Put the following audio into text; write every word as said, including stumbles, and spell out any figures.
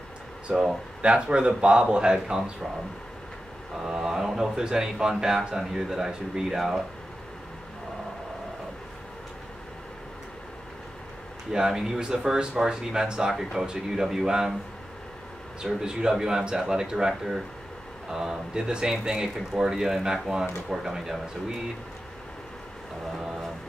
So that's where the bobblehead comes from. Uh, I don't know if there's any fun facts on here that I should read out. Uh, yeah, I mean, he was the first varsity men's soccer coach at U W M, served as U W M's athletic director, um, did the same thing at Concordia and Mequon before coming to M S O E. Um,